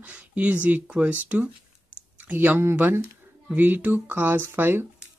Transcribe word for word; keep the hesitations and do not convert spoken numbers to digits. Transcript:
Is equals to M one V two cos phi.